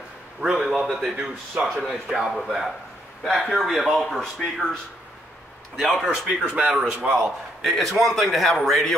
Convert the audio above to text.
Really love that they do such a nice job with that. Back here we have outdoor speakers. The outdoor speakers matter as well. It's one thing to have a radio.